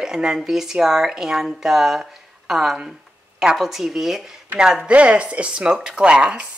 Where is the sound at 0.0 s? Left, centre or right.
Centre.